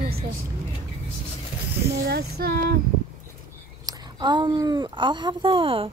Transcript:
No sé. ¿Me das I'll have the.